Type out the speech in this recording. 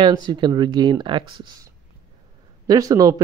Chance you can regain access. There's an open